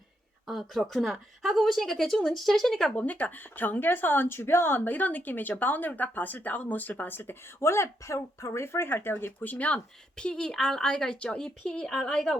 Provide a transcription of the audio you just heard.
아, 그렇구나 하고 보시니까 대충 눈치채시니까 뭡니까? 경계선, 주변 뭐 이런 느낌이죠. boundary를 딱 봤을 때, outmost를 봤을 때 원래 periphery 할 때 여기 보시면 PERI가 있죠. 이 PERI가.